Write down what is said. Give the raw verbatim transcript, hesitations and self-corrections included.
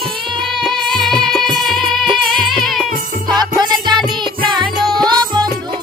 কখন জানি প্রাণ বন্ধু।